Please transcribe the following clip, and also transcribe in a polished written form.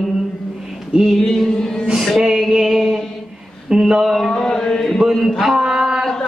인생의 넓은.